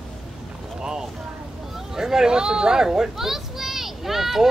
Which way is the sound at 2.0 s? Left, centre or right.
Centre.